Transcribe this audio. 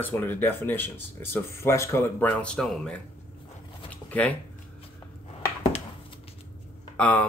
That's one of the definitions. It's a flesh-colored brown stone, man. Okay?